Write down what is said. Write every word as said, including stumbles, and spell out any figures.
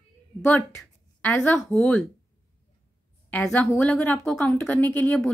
But as a whole as a whole अगर आपको count करने के लिए।